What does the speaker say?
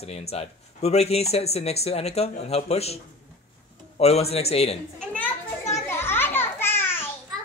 Sitting inside. Blueberry, can you sit next to Annika and help push? Or you want to sit next to Aiden? And now push on the other side.